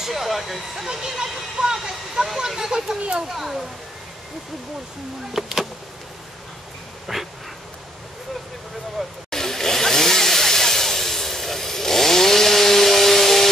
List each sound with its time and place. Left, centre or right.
0.0 s speech: centre
0.9 s speech: centre
3.3 s speech: centre
5.3 s speech: centre
7.1 s dog: centre
9.0 s dog: centre
9.3 s chainsaw: centre